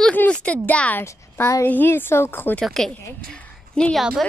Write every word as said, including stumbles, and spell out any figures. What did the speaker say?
Ik moest het daar. Maar hier is ook goed, oké. Nu jouw beurt.